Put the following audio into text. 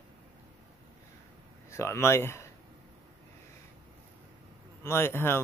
So I might have